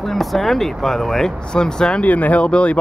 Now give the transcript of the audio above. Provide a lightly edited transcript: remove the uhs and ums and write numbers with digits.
Slim Sandy, by the way. Slim Sandy in the Hillbilly.